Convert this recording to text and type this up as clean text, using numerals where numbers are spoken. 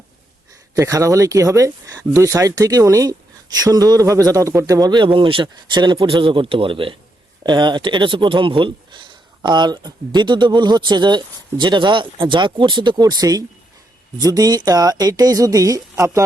তো খাড়া হলে কি হবে, দুই সাইড থেকে উনি সুন্দরভাবে যাতায়াত করতে পারবে এবং সেখানে পরিচর্যা করতে পারবে। এটা হচ্ছে প্রথম ভুল। আর দ্বিতীয়ত ভুল হচ্ছে যে যেটা যা যা করছে তো করছেই, যদি এইটাই যদি আপনার।